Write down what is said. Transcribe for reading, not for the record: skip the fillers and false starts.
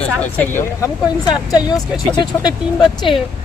इंसाफ चाहिए हमको, इंसाफ चाहिए। उसके छोटे छोटे 3 बच्चे हैं।